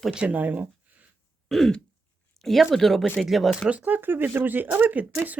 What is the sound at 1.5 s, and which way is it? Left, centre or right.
Throat clearing, centre.